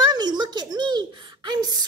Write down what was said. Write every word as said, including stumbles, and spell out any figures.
Mommy, look at me. I'm